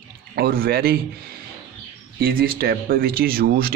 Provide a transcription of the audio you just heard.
Or very easy step which is used.